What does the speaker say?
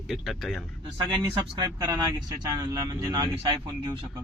1% घेणार. तर सगळ्यांनी सबस्क्राईब करा नागेशच्या चॅनलला, म्हणजे नागेश आयफोन घेऊ शकल.